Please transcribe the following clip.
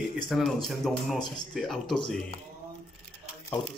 Están anunciando unos autos de.